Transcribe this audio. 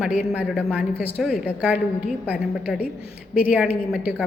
മടിയന്മാരുടെ manifesto, ഇടക്കാലൂരി, പനമ്പട്ടടി, biryani, മറ്റു.